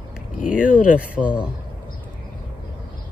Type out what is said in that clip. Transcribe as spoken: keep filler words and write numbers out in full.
Beautiful.